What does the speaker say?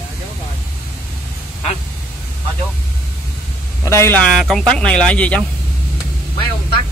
Hả? Ở đây là công tắc này là cái gì cháu? Mấy công tắc.